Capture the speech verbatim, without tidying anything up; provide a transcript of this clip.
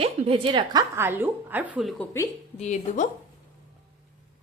ভেজে রাখা আলু আর ফুলকপি দিয়ে দেবো।